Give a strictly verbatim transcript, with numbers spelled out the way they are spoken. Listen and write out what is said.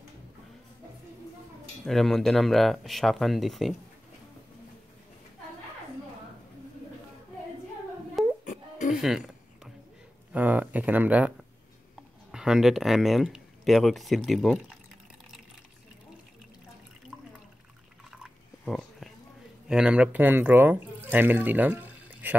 এর মধ্যে আমরা সাবান দিছি। এখানে আমরা hundred M L পেরক্সিড দিব। এখানে আমরা পনেরো এম এল দিলাম।